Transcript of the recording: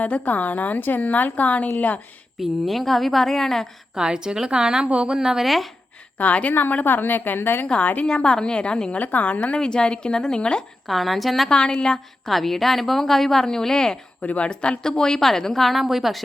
കാണാൻ ചെന്നാൽ കാണില്ല. പിന്നെയും കവി പറയാണ്, കാഴ്ചകൾ കാണാൻ പോകുന്നവരെ കാര്യം നമ്മൾ പറഞ്ഞേക്കാം. എന്തായാലും കാര്യം ഞാൻ പറഞ്ഞുതരാം. നിങ്ങൾ കാണണമെന്ന് വിചാരിക്കുന്നത് നിങ്ങൾ കാണാൻ ചെന്നാൽ കാണില്ല. കവിയുടെ അനുഭവം കവി പറഞ്ഞു അല്ലേ? ഒരുപാട് സ്ഥലത്ത് പോയി പലതും കാണാൻ പോയി, പക്ഷെ.